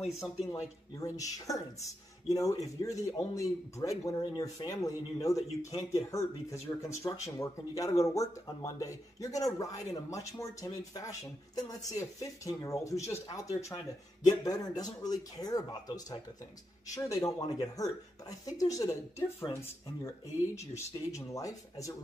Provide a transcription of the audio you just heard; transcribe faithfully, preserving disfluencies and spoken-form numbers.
Something like your insurance. You know, if you're the only breadwinner in your family and you know that you can't get hurt because you're a construction worker and you gotta go to work on Monday, you're gonna ride in a much more timid fashion than, let's say, a fifteen-year-old who's just out there trying to get better and doesn't really care about those type of things. Sure, they don't wanna get hurt, but I think there's a difference in your age, your stage in life as it